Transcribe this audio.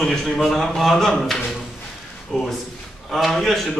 Сонячний Магадан, напевно. Ось. А я ще